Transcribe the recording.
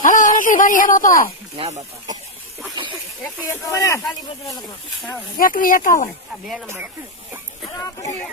હાલો, હાલો, ભાઈ હે બાપા. ના બાપા. 2151. બે નંબર.